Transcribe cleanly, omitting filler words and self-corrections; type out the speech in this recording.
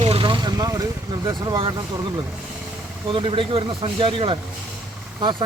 കൊടുക്കണം എന്ന ഒരു നിർദ്ദേശത്തിന്റെ ഭാഗമായിട്ടാണ് തുറന്നിട്ടുള്ളത്. അപ്പോൾ അതുകൊണ്ട് ഇവിടേക്ക് വരുന്ന സഞ്ചാരികളെ ആ.